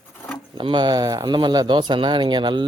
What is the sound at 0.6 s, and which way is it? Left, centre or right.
Speech, right.